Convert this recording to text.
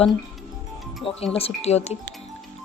पण वॉकिंगला सुट्टी होती.